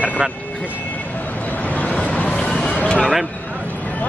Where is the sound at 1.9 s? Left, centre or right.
Left.